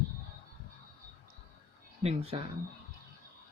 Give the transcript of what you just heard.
13